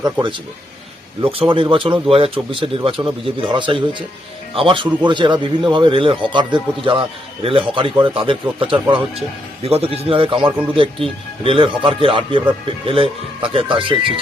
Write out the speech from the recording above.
করেছিল। লোকসভা নির্বাচনও 2024-এর নির্বাচনও বিজেপি ধরাশায়ী হয়েছে। আবার শুরু করেছে এরা বিভিন্নভাবে রেলের হকারদের প্রতি, যারা রেলে হকারি করে তাদেরকে অত্যাচার করা হচ্ছে। বিগত কিছুদিন আগে কামারকুণ্ডুতে একটি রেলের হকারকে আরপিএফরা ফেলে তাকে।